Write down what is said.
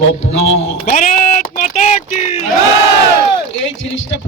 নয়। Bharat Mata ki! এই জিনিসটা।